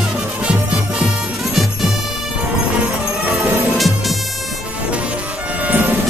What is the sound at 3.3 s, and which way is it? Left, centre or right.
Music, right.